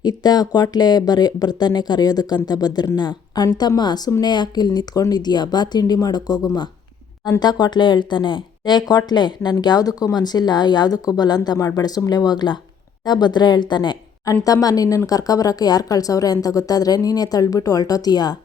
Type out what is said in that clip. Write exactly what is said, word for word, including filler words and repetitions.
ಇತ್ತ ಕ್ವಾಟ್ಲೆ ಬರೆ ಬರ್ತಾನೆ ಕರೆಯೋದಕ್ಕಂತ ಭದ್ರನ. ಅಣ್ತಮ್ಮ, ಸುಮ್ಮನೆ ಯಾಕೆ ಇಲ್ಲಿ ನಿಂತ್ಕೊಂಡಿದ್ಯಾ, ಬಾ ತಿಂಡಿ ಮಾಡೋಕ್ಕೋಗುಮ ಅಂತ ಕ್ವಾಟ್ಲೆ ಹೇಳ್ತಾನೆ. ಏ ಕ್ವಾಟ್ಲೆ, ನನ್ಗೆ ಯಾವುದಕ್ಕೂ ಮನಸ್ಸಿಲ್ಲ, ಯಾವುದಕ್ಕೂ ಬಲವಂತ ಮಾಡಬೇಡ, ಸುಮ್ಮನೆ ಹೋಗ್ಲಾ ಅಂತ ಭದ್ರ ಹೇಳ್ತಾನೆ. ಅಣ್ತಮ್ಮ, ನಿನ್ನನ್ನು ಕರ್ಕೊಬರಕ್ಕೆ ಯಾರು ಕಳ್ಸವ್ರೆ ಅಂತ ಗೊತ್ತಾದರೆ ನೀನೇ ತಳ್ಳಿಬಿಟ್ಟು ಹೊಲ್ಟೋತೀಯ.